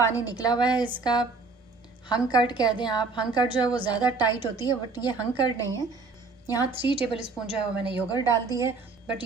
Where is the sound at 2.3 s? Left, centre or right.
Centre.